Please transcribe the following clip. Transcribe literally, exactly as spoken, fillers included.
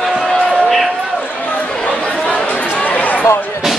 Oh, yeah.